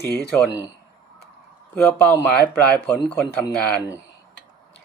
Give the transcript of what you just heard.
ถีชน เพื่อเป้าหมายปลายผลคนทำงาน